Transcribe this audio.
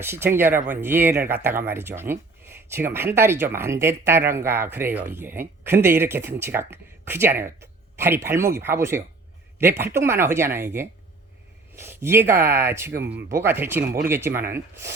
시청자 여러분, 얘를 갖다가 말이죠. 지금 한 달이 좀 안 됐다란가 그래요, 이게. 근데 이렇게 덩치가 크지 않아요. 다리 발목이 봐보세요. 내 팔뚝만 하잖아요, 이게. 얘가 지금 뭐가 될지는 모르겠지만은.